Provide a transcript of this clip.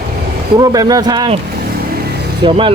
รูปแบบแนวทาง เดี๋ยวมา